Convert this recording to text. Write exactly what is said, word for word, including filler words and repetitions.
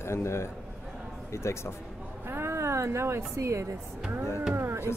And uh, it takes off. Ah, now I see it. It's ah, Yeah.